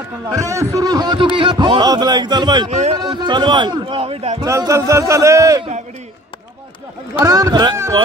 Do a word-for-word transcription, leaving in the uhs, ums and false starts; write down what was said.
Race शुरू हो चुकी है। हाथ लाइक चल भाई, चल भाई, चल चल चल चल। आराम।